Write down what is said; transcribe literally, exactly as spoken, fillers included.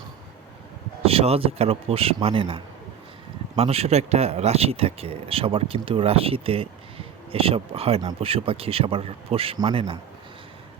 সহজে কারো পোষ মানে না। মানুষেরও একটা রাশি থাকে, সবার কিন্তু রাশিতে এসব হয় না। পশু পাখি সবার পোষ মানে না।